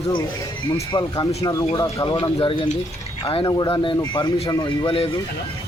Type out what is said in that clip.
Municipal కమిషనర్ను కూడా కలవడం జరిగింది. ఆయన కూడా నేను పర్మిషన్ ఇవ్వలేదు.